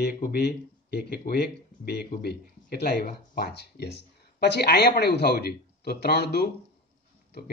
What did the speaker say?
એકુ બે, એક એકુ એક, બે એકુ બે, કેટલા આવ્યા? 5. યસ. પછી અહીંયા પણ એવું થવું જોઈએ. તો 3 દુ તો.